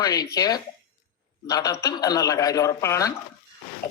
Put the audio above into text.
വഴിക്ക് നടത്തും എന്നുള്ള കാര്യം ഉറപ്പാണ്.